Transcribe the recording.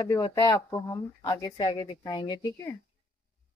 भी होता है आपको हम आगे से आगे दिखाएंगे, ठीक है।